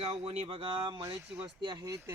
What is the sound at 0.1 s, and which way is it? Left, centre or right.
Speech, right.